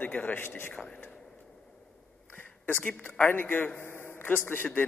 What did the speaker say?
Gerechtigkeit. Es gibt einige christliche